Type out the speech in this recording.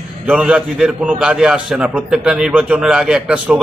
জনজাতিদের কোনো কাজে আসছে না। প্রত্যেকটা নির্বাচনের আগে একটা স্লোগান।